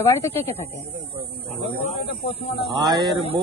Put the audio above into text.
বাড়িতে কে কে থাকে? ভাইয়ের।